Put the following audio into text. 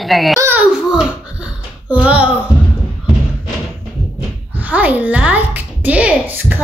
Oh, I like this.